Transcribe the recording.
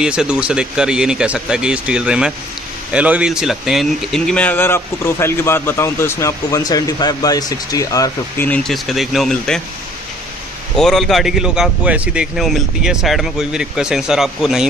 इसे दूर से देखकर ये नहीं कह सकता कि स्टील रिम है, एलॉय व्हील्स ही लगते हैं। इनकी मैं अगर आपको प्रोफाइल की बात बताऊं तो इसमें आपको 175/60 R 15 inches के देखने को मिलते हैं। ओवरऑल गाड़ी की लुक आपको ऐसी देखने को मिलती है। साइड में कोई भी रिक्वेस्ट सेंसर आपको नहीं।